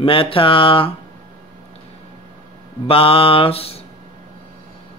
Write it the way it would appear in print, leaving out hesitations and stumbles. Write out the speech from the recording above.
Meta, bus.